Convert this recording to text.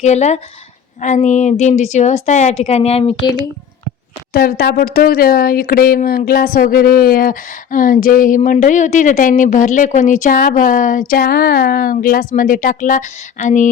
केलं आणि दिंडीची व्यवस्था या ठिकाणी आम्ही केली. तर ताबडतोब इकडे ग्लास वगैरे जे ही मंडळी होती तर त्यांनी भरले. कोणी चहा ग्लासमध्ये टाकला आणि.